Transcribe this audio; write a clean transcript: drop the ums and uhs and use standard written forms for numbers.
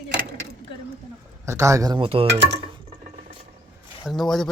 खूप गरम होतं ना. अरे काय गरम होतं? अरे 9 वाजेपर्यंत.